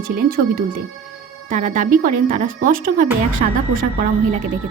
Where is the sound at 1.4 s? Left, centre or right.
Right.